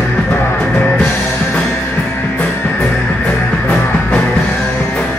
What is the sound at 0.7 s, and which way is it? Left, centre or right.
Music, left.